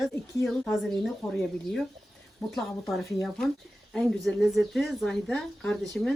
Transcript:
2 yıl tazeliğini koruyabiliyor. Mutlaka bu tarifi yapın. En güzel lezzeti Zahide kardeşimin.